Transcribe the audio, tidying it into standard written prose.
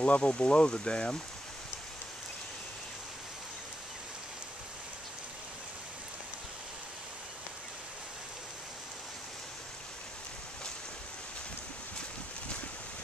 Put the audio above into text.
Level below the dam.